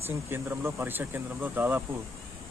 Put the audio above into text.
కేంద్రంలో, పరీక్షా కేంద్రంలో దాదాపు